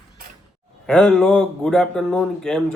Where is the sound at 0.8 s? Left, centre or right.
Centre.